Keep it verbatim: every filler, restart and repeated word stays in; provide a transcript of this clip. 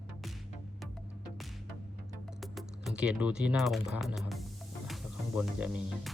สังเกตดูที่หน้าองค์พระนะครับ แล้วข้างบนจะมี